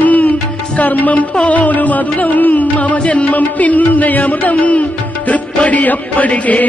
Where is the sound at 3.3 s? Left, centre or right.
Left.